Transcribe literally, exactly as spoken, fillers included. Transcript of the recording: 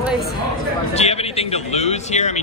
Do you have anything to lose here? I mean,